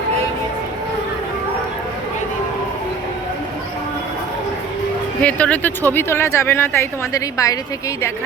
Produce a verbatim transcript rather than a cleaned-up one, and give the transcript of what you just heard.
ভেতরে তো ছবি তোলা যাবে না, তাই তোমাদের এই বাইরে থেকেই দেখা।